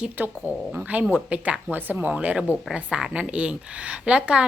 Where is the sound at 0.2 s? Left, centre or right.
Right.